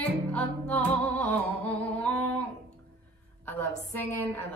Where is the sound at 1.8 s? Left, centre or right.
Centre.